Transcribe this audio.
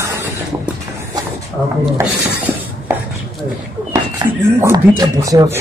Khou ḓi ita boshelf.